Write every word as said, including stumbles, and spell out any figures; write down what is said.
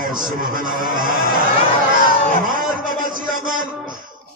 সুবহানাল্লাহ। আমার বাবাজি আমার।